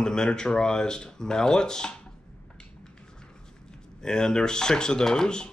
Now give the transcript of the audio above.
The miniaturized mallets, and there's 6 of those.